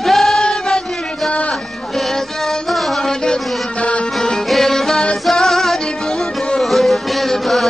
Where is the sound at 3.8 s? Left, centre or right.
Left.